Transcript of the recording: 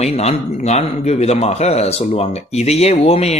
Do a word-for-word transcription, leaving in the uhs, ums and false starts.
நான்கு விதமாக சொல்லுவாங்க. இதையே உவமை.